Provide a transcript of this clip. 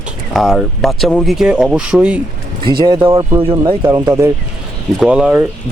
আর বাচ্চা মুরগিকে অবশ্যই ভিজিয়ে দেওয়ার প্রয়োজন নাই, কারণ তাদের গলার